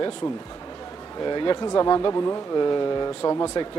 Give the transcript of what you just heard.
Sunduk. Yakın zamanda bunu savunma sektörü